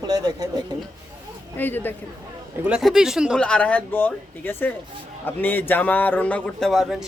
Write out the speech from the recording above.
খুলে দেখাই, দেখেন। এই যে দেখেন, এগুলো খুবই সুন্দর। ফুল 2.5 হাত বল, ঠিক আছে? আপনি জামা রান্না করতে পারবেন।